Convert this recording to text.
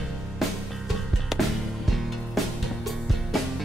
(no speech)